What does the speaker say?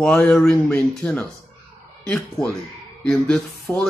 Requiring maintenance equally in this fallen.